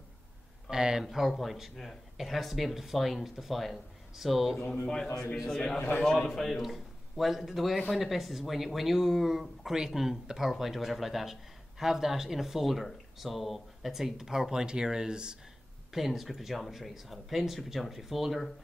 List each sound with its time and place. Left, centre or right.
0.7 s speech: centre
4.8 s a man's voice: centre
5.8 s a man's voice: left
6.2 s a man's voice: centre
15.9 s speech: centre